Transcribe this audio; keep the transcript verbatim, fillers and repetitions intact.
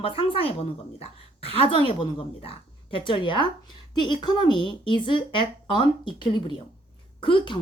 상상해 보는 겁니다. 가정해 보는 겁니다. That절이야. The economy is at an equilibrium. 그 경.